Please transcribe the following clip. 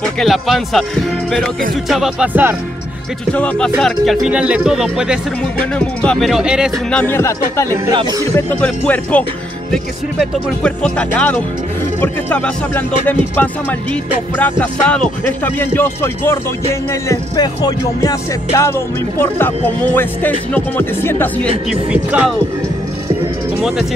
Porque la panza, pero qué chucha va a pasar. ¿Qué chucha va a pasar? Que al final de todo puede ser muy bueno en Bumba, pero eres una mierda total en trap. ¿De qué sirve todo el cuerpo? ¿De qué sirve todo el cuerpo tarado? Porque estabas hablando de mi panza, maldito fracasado. Está bien, yo soy gordo y en el espejo yo me he aceptado. No importa cómo estés, sino cómo te sientas identificado. ¿Cómo te sientes?